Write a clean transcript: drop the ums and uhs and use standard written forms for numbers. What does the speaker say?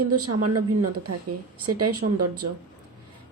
কিন্তু সামান্য ভিন্নতা থাকে, সেটাই সৌন্দর্য।